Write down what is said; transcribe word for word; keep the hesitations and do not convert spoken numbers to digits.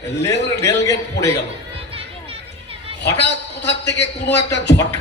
Rail rail gate পড়ে গেল। হঠাৎ কোথার থেকে কোনো একটা ঝটকা।